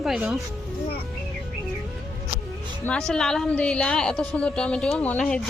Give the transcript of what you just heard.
পাইরো। মাশাআল্লাহ, আলহামদুলিল্লাহ, এত সুন্দর টমেটো মনে হয়।